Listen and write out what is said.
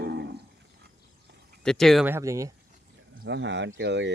จะเจอไหมครับอย่างนี้ เขาหาเจอ